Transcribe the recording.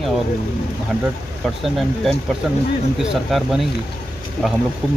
और 100% एंड 10% उनकी सरकार बनेगी और हम लोग खूब।